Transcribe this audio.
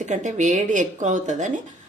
ఎందుకంటే వేడి ఎక్కువ అవుతుందని.